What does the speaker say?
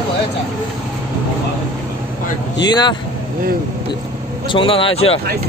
鱼呢？冲到哪里去了？